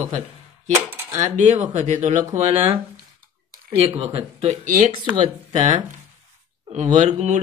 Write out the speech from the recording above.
વખત, કે આ બે વખતે તો લખવાના એક વખત. તો એક્સ વત્તા વર્ગમૂળ.